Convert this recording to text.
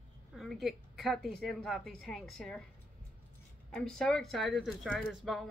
Let me cut these ends off these hanks here. I'm so excited to try this ball.